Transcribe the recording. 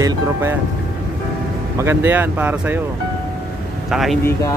Velcro pa yan. Maganda yan para sa'yo. Saka hindi ka